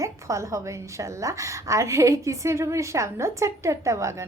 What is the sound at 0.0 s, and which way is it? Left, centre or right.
A woman's voice, right.